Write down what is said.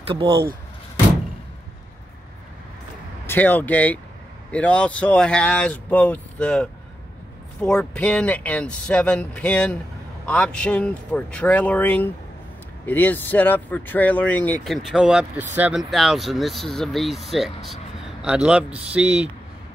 Tailgate. It also has both the 4-pin and 7-pin option for trailering. It is set up for trailering. It can tow up to 7,000. This is a V6. I'd love to see